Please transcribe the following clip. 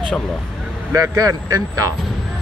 ان شاء الله. لكان انت.